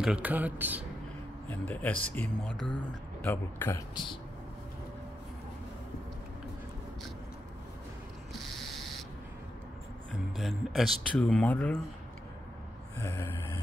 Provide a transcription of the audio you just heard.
Single cut, and the SE model double cut. And then S2 model.